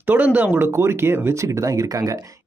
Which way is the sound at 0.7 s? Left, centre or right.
Right.